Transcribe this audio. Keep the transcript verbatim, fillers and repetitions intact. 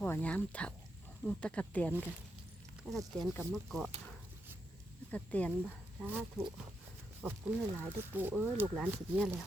พ่อยามเฒ่า ตะกะเตียนกัน ตะกะเตียนกับมะเกาะ ตะกะเตียนบ่สาธุ ขอบคุณหลายๆเด้อปู่เอ้ยลูกหลานสิเมียแล้ว